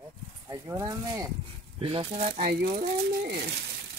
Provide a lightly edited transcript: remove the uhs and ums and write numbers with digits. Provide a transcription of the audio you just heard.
Ayúdame. Si no se va, ayúdame.